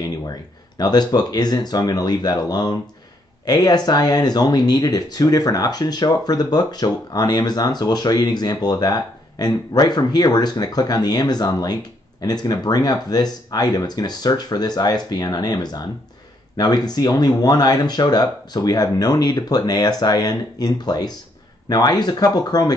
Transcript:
January. Now this book isn't, so I'm going to leave that alone. ASIN is only needed if two different options show up for the book on Amazon, so we'll show you an example of that. And right from here, we're just going to click on the Amazon link, and it's going to bring up this item. It's going to search for this ISBN on Amazon. Now we can see only one item showed up, so we have no need to put an ASIN in place. Now I use a couple Chrome